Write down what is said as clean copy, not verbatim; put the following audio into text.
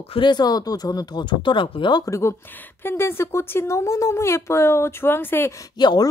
그래서 또 저는 더 좋더라고요. 그리고 펜덴스 꽃이 너무너무 예뻐요. 주황색, 이게